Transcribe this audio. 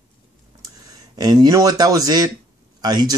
And you know what? That was it. He just